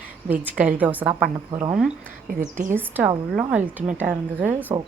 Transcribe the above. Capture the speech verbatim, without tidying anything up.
Veg கறி தோசை தான் பண்ண போகிறோம். இது டேஸ்ட்டு அவ்வளோ அல்டிமேட்டாக இருந்தது. ஸோ.